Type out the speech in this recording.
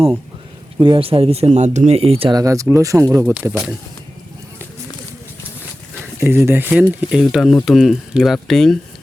Courier সার্ভিসের মাধ্যমে এই চারা গাছগুলো সংগ্রহ করতে পারেন। এই যে দেখেন, এইটা নতুন গ্রাফটিং।